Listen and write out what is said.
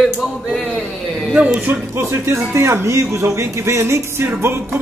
Vamos ver. Não, o senhor com certeza tem amigos, alguém que venha, nem que seja, vamos.